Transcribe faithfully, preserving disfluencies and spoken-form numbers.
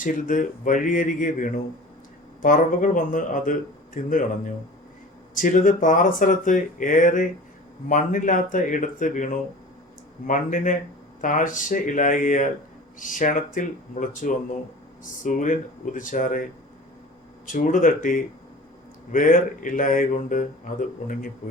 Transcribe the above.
ചിലത് വഴിയരികെ വീണു, പറവകൾ വന്ന് അത് തിന്നുകളഞ്ഞു. ചിലത് പാറസ്ഥലത്ത് ഏറെ മണ്ണില്ലാത്ത ഇടത്ത് വീണു. മണ്ണിന് താഴ്ചയില്ലായ്കയാൽ ക്ഷണത്തിൽ മുളച്ചുവന്നു. സൂര്യൻ ഉദിച്ചാറെ ചൂടുതട്ടി വേർ ഇല്ലായ്കകൊണ്ട് അത് ഉണങ്ങിപ്പോയി.